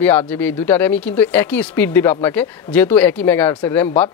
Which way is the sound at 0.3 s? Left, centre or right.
Centre.